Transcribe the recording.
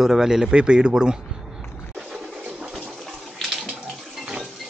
ஒரு வேலையில் போய் இப்போ ஈடுபடுவோம்.